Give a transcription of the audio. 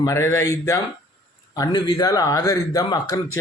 మర్యాద ఇద్దాం, అన్ని విధాలు ఆదరిద్దాం. అక్కను.